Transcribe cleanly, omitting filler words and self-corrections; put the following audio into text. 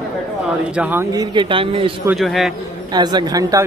और जहांगीर के टाइम में इसको जो है एज अ घंटा।